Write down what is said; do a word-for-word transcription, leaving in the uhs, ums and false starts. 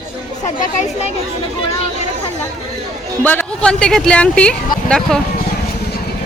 सध्या काहीच नाही घेतलेलं, गोळा वगैरे खाल्ला. बघ, कोणते घेतले अंगठी दाखव.